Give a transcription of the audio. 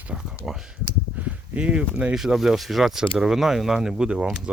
Так, ось. І в неї сюди буде освіжатися деревина, і вона не буде вам.